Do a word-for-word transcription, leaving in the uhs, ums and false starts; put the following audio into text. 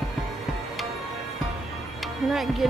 Not getting.